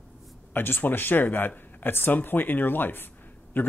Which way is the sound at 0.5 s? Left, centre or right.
Left.